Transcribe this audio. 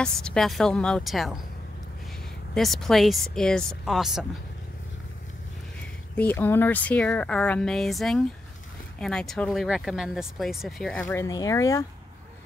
West Bethel Motel. This place is awesome. The owners here are amazing, and I totally recommend this place if you're ever in the area.